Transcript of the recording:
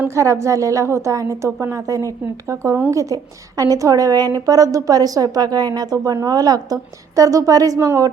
खराब झालेला होता आणि तो पण आता नीटनेटका करून घेते. आणि थोड्या वेळाने परत दुपारी स्वयंपाक आहे ना तो बनवावा लागतो. तर दुपारीच मग.